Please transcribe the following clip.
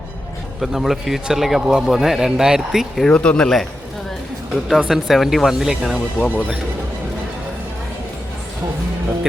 ഇപ്പം നമ്മൾ ഫ്യൂച്ചറിലേക്കാണ് പോകാൻ പോകുന്നത്. 2071 അല്ലേ? 2071-ലേക്കാണ് നമ്മൾ പോകാൻ പോകുന്നത്.